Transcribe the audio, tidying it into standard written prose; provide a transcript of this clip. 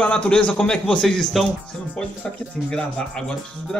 Natureza, como é que vocês estão? Você não pode ficar aqui, tem que gravar. Agora eu preciso gravar.